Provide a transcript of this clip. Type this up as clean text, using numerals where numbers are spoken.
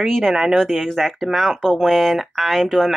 And I know the exact amount, but when I'm doing my